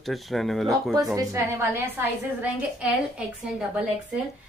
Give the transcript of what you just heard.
Stitch रहने वाला, कोई प्रॉपर स्टिच रहने वाले हैं। साइजेस रहेंगे L, XL, double XL।